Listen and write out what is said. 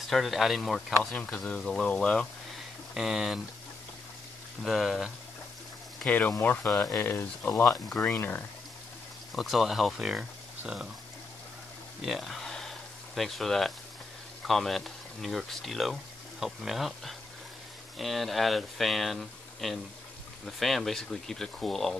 Started adding more calcium because it was a little low, and the Chaetomorpha is a lot greener. Looks a lot healthier, so yeah. Thanks for that comment, New York Stilo, helping me out. And added a fan, and the fan basically keeps it cool all